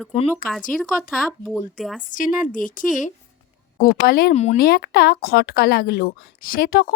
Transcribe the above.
কোনো কাজের কথা বলতে আসছে না দেখে গোপালের মনে একটা খটকা লাগলো। সে তখন।